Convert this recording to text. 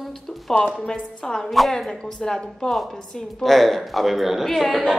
Muito do pop, mas, sei lá, Rihanna é considerado um pop, assim? Pop? É, a Rihanna é super Rihanna.